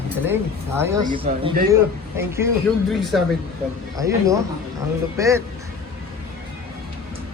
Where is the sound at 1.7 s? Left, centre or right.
Centre.